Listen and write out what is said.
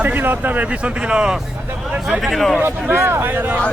থেকে লস যাবে, পিছন থেকে লস, পিছন থেকে লস।